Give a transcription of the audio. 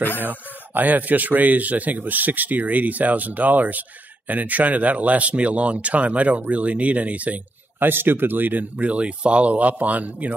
Right now. I have just raised, I think it was $60,000 or $80,000. And in China, that'll last me a long time. I don't really need anything. I stupidly didn't really follow up on,